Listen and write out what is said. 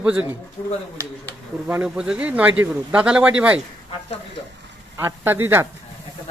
উপযোগী। কুরবানি উপযোগী সব। কুরবানি উপযোগী নয়টি গরু। দাঁতালে কয়টি ভাই? আটটা দুই দাঁত। আটটা দুই দাঁত। একটা।